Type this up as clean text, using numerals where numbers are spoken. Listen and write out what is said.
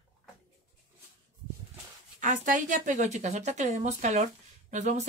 Hasta ahí ya pegó, chicas. Ahorita que le demos calor, nos vamos a